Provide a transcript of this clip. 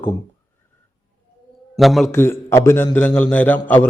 നമ്മൾക്ക് അഭിനന്ദനങ്ങൾ നേരാം. അവർ.